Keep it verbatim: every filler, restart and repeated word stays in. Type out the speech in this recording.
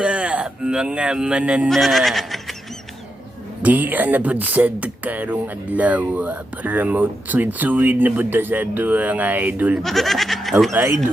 Up, mga manana? Di na pud sad karong adlaw para mo suwid-suwid na pud ta sa ato ang idol ba? Aw idol.